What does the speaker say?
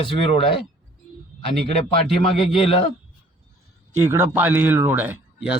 SV road आहे आणि इकडे पाठीमागे गेलं की इकडं पाली हिल रोड आहे. या.